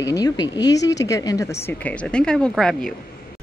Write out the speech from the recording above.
And you'd be easy to get into the suitcase. I think I will grab you.